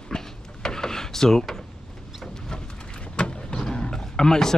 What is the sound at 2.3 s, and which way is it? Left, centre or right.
Vehicle, centre.